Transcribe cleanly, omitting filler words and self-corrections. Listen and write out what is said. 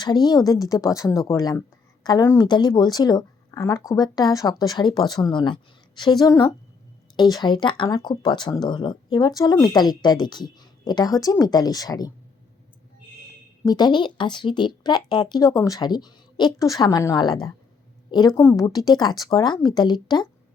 শাড়িই ওদের দিতে পছন্দ করলাম, কারণ মিতালি বলছিল আমার খুব একটা শক্ত শাড়ি পছন্দ নয়, সেই জন্য এই শাড়িটা আমার খুব পছন্দ হলো। এবার চলো মিতালিরটা দেখি। এটা হচ্ছে মিতালির শাড়ি। মিতালি আর স্মৃতির প্রায় একই রকম শাড়ি, একটু সামান্য আলাদা। এরকম বুটিতে কাজ করা মিতালিরটা।